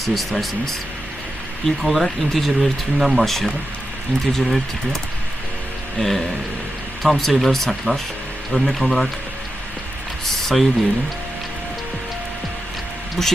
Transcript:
Size isterseniz. İlk olarak integer veri tipinden başlayalım. Integer veri tipi tam sayıları saklar. Örnek olarak sayı diyelim. Bu.